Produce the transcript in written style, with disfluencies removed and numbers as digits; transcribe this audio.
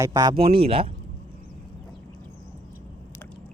ปลาหมู่นี่ละ